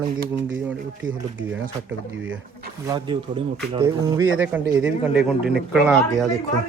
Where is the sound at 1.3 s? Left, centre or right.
Right.